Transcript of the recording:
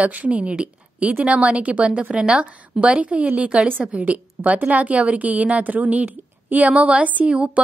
ದಕ್ಷಿಣೆ ನೀಡಿ. ಈ ದಿನ ಮನೆಗೆ ಬಂದವರನ್ನ ಬರಿಕೈಯಲ್ಲಿ ಕಳಿಸಬೇಡಿ, ಬದಲಾಗಿ ಅವರಿಗೆ ಏನಾದರೂ ನೀಡಿ. ಈ ಅಮಾವಾಸ್ಯೆಯು.